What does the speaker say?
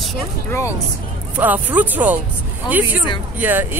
Rolls. Fruit rolls. If you, yeah,